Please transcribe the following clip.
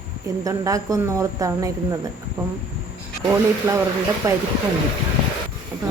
എന്തുണ്ടാക്കുമെന്നോർത്താണ് ഇരുന്നത്. അപ്പം കോളിഫ്ലവറിന്റെ പരിപ്പുണ്ട്. അപ്പം.